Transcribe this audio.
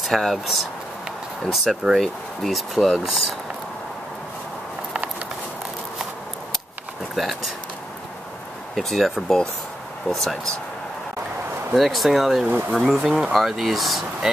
Tabs and separate these plugs like that. You have to do that for both sides. The next thing I'll be removing are these